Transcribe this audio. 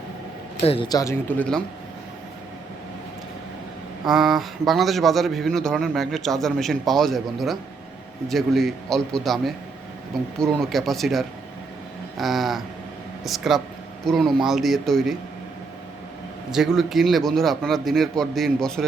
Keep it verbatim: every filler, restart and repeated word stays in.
এই যে চার্জিংয়ে তুলে দিলাম। বাংলাদেশ বাজারে বিভিন্ন ধরনের magnet charger machine পাওয়া যায় বন্ধুরা, যেগুলি অল্প দামে এবং পুরনো ক্যাপাসিটার, স্ক্র্যাপ পুরনো মাল দিয়ে তৈরি, যেগুলো কিনলে বন্ধুরা আপনারা দিনের পর দিন, বছরের।